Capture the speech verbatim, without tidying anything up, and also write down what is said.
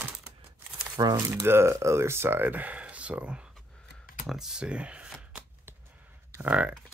from the other side. So let's see. All right.